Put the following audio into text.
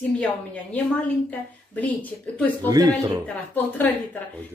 Семья у меня не маленькая. Блинчик, то есть 1,5 литра. 1,5 литра.